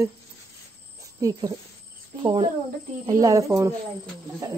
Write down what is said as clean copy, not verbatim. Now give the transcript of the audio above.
Speaker, phone, എല്ലാവരും ഫോണും.